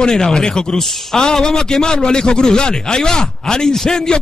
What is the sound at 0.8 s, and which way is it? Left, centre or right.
Speech, centre.